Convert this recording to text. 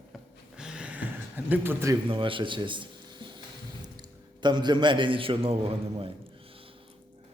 Не потрібно, ваша честь. Там для мене нічого нового немає.